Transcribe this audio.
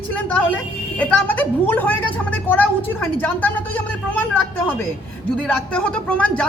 ছিলেন তাহলে? এটা আমাদের ভুল হয়ে গেছে, আমাদের করা উচিত হয়নি। জানতাম না তো যে আমাদের প্রমাণ রাখতে হবে। যদি রাখতে হতো প্রমাণ।